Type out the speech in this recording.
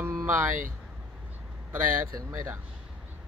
ำไม แตรถึงไม่ดัง